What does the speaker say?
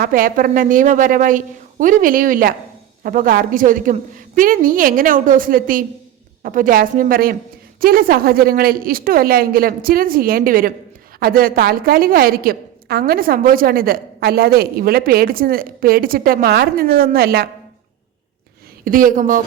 ആ പേപ്പറിന് നിയമപരമായി ഒരു വിലയുമില്ല. അപ്പോൾ ഗാർഗി ചോദിക്കും, പിന്നെ നീ എങ്ങനെ ഔട്ട് ഹൗസിലെത്തി? അപ്പോൾ ജാസ്മിൻ പറയും, ചില സാഹചര്യങ്ങളിൽ ഇഷ്ടമല്ല എങ്കിലും ചിലത് ചെയ്യേണ്ടി വരും. അത് താൽക്കാലികമായിരിക്കും. അങ്ങനെ സംഭവിച്ചാണിത്, അല്ലാതെ ഇവളെ പേടിച്ചിട്ട് മാറി നിന്നതൊന്നുമല്ല. ഇത് കേൾക്കുമ്പോൾ